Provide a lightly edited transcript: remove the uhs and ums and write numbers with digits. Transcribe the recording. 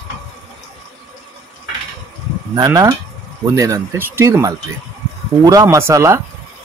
ನನ ಒಂದೇನಂತೆ ಸ್ಟೀರ್ ಮಲ್ಪೆ ಪೂರಾ ಮಸಾಲ.